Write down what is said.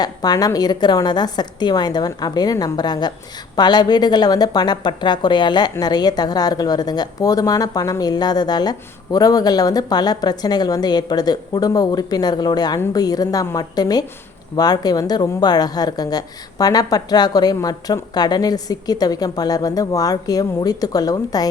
பணம் இருக்கிறவனை தான் சக்தி வாய்ந்தவன் அப்படின்னு நம்புகிறாங்க. பல வீடுகளில் வந்து பண பற்றாக்குறையால் நிறைய தகராறுகள் வருதுங்க. போதுமான பணம் இல்லாததால் உறவுகளில் வந்து பல பிரச்சனைகள் வந்து ஏற்படுது. குடும்ப உறுப்பினர்களுடைய அன்பு இருந்தால் மட்டுமே வாழ்க்கை வந்து ரொம்ப அழகாக இருக்குங்க. பணப்பற்றாக்குறை மற்றும் கடனில் சிக்கி தவிக்கும் பலர் வந்து வாழ்க்கையை முடித்து கொள்ளவும்.